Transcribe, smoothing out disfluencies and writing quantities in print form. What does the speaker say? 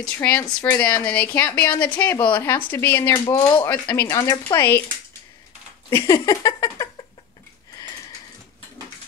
Transfer them, and they can't be on the table. It has to be in their bowl, or I mean on their plate.